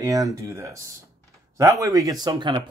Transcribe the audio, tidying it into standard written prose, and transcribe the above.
And do this. So that way we get some kind of